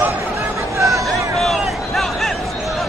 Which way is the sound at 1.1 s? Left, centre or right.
Centre.